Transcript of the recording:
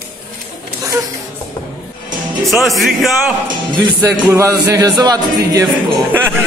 Co jsi říkal? Když se kurva začneš řezovat, ty děvko.